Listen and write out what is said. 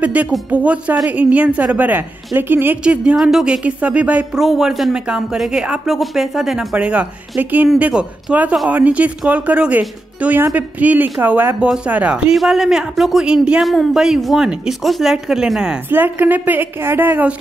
पे देखो बहुत सारे इंडियन सर्वर है, लेकिन एक चीज ध्यान दोगे कि सभी भाई प्रो वर्जन में काम करेंगे, आप लोगों को पैसा देना पड़ेगा। लेकिन देखो थोड़ा सा और नीचे स्क्रॉल करोगे तो यहाँ पे फ्री लिखा हुआ है बहुत सारा। फ्री वाले में आप लोग को इंडिया मुंबई 1 इसको सिलेक्ट कर लेना है। सिलेक्ट करने पे एक ऐड आएगा, उसके।